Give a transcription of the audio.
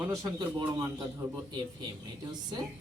গণসংখ্যার বড় মানটা ধরবো FM, এটা হচ্ছে।